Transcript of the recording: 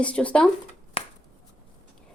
చూస్తాం.